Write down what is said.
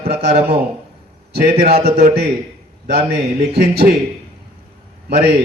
ప్రకారము చేతిరాతతోటి దాన్ని లిఖించి మరి.